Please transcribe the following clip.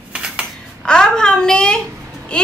अब हमने।